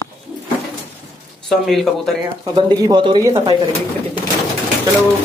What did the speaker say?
सब मेल कबूतर हैं। और गंदगी बहुत हो रही है, सफाई करेंगे। चलो।